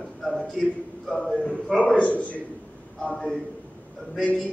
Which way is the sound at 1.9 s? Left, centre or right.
Left.